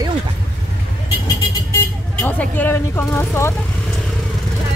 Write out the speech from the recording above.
Yunca. ¿No se quiere venir con nosotros?